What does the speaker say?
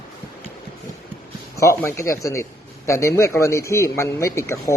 เคาะมันก็จะสนิท แต่ในเมื่อกรณีที่มันไม่ติดกับโค